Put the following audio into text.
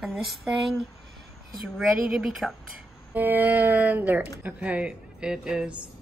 And this thing is ready to be cooked. And there. Okay, it is.